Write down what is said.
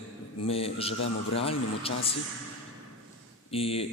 Ми живемо в реальному часі, і